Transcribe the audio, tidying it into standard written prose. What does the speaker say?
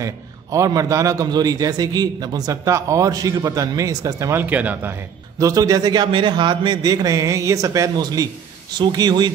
और मर्दाना कमज़ोरी जैसे कि नपुंसकता और शीघ्र पतन में इसका इस्तेमाल किया जाता है। दोस्तों, जैसे कि आप मेरे हाथ में देख रहे हैं, ये सफ़ेद मूसली सूखी हुई।